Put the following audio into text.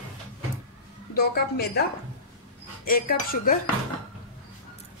2 cup maida, 1 cup sugar.